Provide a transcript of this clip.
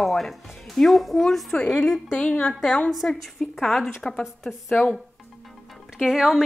Hora. E o curso, ele tem até um certificado de capacitação, porque realmente